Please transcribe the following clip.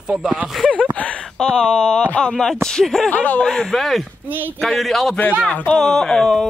Vandaag. Oh, Annaatje. Anna, wil je erbij? Nee. Kan jullie allebei dragen? Kom erbij. Oh.